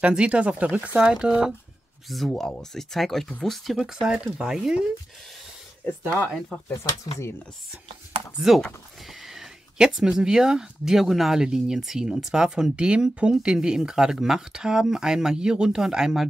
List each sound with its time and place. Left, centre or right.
0.0 s speech: centre
1.1 s speech: centre
2.0 s speech: centre
6.8 s speech: left
8.5 s speech: centre